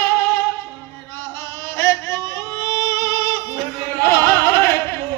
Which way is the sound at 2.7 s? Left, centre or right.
Left.